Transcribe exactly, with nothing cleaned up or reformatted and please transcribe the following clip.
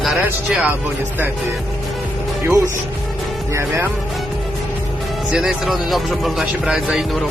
Nareszcie albo niestety. Już. Nie wiem. Z jednej strony dobrze, można się brać za inną robotę.